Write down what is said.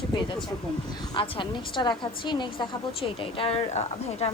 পেয়ে যাচ্ছে। আচ্ছা, নেক্সটটা দেখাচ্ছি। নেক্সট দেখাবো হচ্ছে এটা। এটার ভাই, এটা।